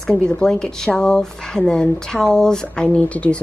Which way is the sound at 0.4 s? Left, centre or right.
Centre.